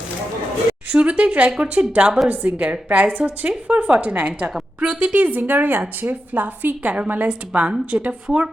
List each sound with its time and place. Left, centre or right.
0.9 s speech: right
2.2 s a woman's voice: right
5.1 s a woman's voice: right